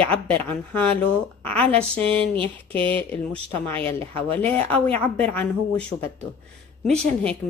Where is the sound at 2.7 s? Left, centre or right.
Right.